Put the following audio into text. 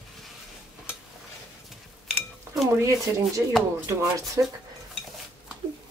Hamuru yeterince yoğurdum artık.